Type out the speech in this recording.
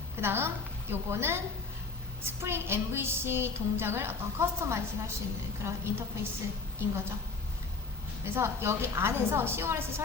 그 다음 요거는 Spring MVC 동작을 어떤 customizing 할 수 있는 그런 인터페이스인 거죠. 그래서 여기 안에서 CORS.